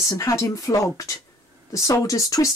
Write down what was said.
And had him flogged. The soldiers twisted.